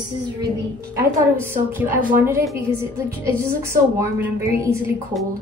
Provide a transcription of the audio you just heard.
This is really, I thought it was so cute. I wanted it because it just looks so warm and I'm very easily cold.